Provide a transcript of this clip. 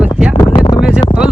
થયા અને તમે જે તલ.